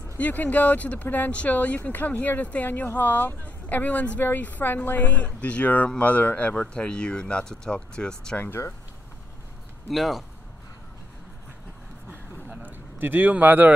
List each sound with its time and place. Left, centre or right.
0.2 s speech: left
9.8 s speech: centre
12.1 s a sound: right